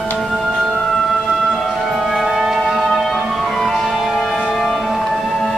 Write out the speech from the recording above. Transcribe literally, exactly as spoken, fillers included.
(no speech)